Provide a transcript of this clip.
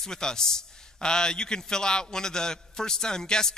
With us. You can fill out one of the first-time guest